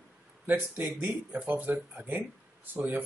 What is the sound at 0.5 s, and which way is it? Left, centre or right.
Speech, right.